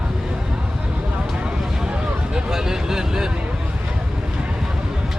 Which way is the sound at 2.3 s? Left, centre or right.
Centre.